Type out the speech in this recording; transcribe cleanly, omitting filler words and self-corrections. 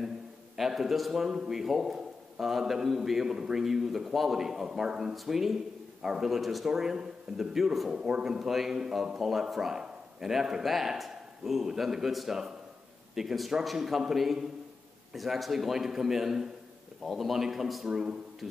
After this one, we hope that we will be able to bring you the quality of Martin Sweeney, our village historian, and the beautiful organ playing of Paulette Fry. And after that, ooh, then the good stuff, the construction company is actually going to come in, if all the money comes through, to